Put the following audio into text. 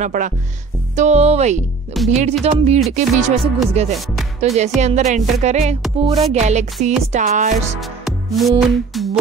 पड़ा। तो वही भीड़ थी तो हम भीड़ के बीच में से घुस गए थे। तो जैसे ही अंदर एंटर करें, पूरा Galaxy, stars, moon.